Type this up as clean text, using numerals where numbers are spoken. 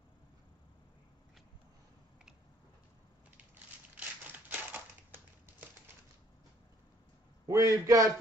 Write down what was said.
We've got